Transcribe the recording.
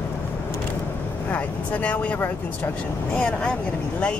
All right, so now we have road construction. Man, I am going to be late.